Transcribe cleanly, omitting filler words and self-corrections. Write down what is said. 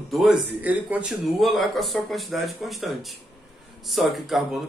12, ele continua lá com a sua quantidade constante. Só que o carbono